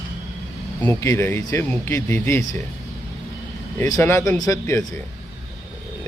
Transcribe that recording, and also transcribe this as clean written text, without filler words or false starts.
મૂકી રહી છે, મૂકી દીધી છે. એ સનાતન સત્ય છે.